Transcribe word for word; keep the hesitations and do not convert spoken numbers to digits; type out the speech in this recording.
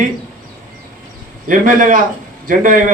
ఎమ్మెల్యేగా జెండా.